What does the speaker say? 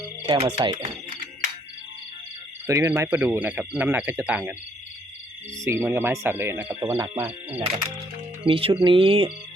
แค่เอามาใส่ ตัวนี้เป็นไม้ประดู่นะครับ น้ำหนักก็จะต่างกัน สีเหมือนกับไม้สักเลยนะครับ แต่ว่าหนักมากนะครับ มีชุดนี้